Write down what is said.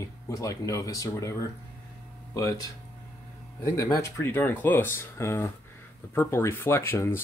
with like Novus or whatever. But I think they match pretty darn close. The purple reflections.